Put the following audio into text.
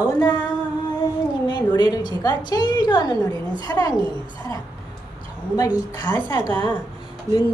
나훈아님의 노래를 제가 제일 좋아하는 노래는 사랑이에요. 사랑. 정말 이 가사가 눈.